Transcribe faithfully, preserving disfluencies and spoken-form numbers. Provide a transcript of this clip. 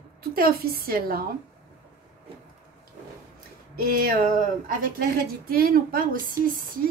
Tout est officiel là. Hein. Et euh, avec l'hérédité, nous parle aussi ici.